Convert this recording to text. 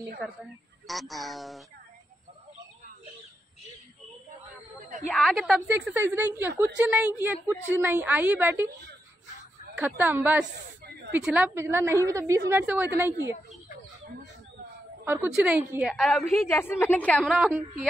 नहीं करता है। ये आके तब से एक्सरसाइज नहीं किया, कुछ नहीं किया, कुछ नहीं, आई बैठी खत्म बस। पिछला नहीं भी तो 20 मिनट से वो इतना ही किया और कुछ नहीं किया। और अभी जैसे मैंने कैमरा ऑन किया।